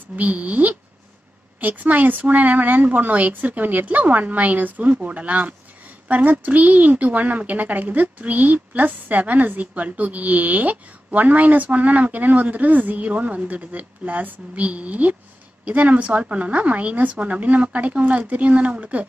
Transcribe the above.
B x minus 2 என்னன்னு போடணும்? X இருக்க வேண்டிய இடத்துல 1 மைனஸ் 2ன்னு போடலாம். பாருங்க, 3 இன்ட்டு 1 நமக்கு என்ன கிடைக்குது? 3 plus 7 is equal to a. 1 minus 1 நமக்கு என்னென்னு வந்துடுது? 0ன்னு வந்துடுது. ப்ளஸ் பி, இதை நம்ம சால்வ் பண்ணோம்னா மைனஸ் 1 அப்படின்னு நமக்கு கிடைக்குங்களா? அது தெரியும் தானே உங்களுக்கு?